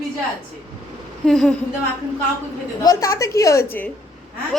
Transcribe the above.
Pizza আছে, কিন্তু এখন কাউকে খেতে দাও। বল, তাতে কি হয়েছে? হ্যাঁ?